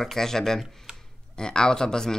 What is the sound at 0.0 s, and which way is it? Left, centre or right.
Speech, centre.